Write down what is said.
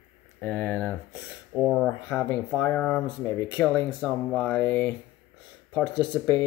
And or having firearms, maybe killing somebody, participating.